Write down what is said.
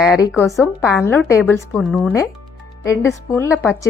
తయారీ కోసం పాన్లో table spoon నూనె, 2 స్పూన్ల పచ్చి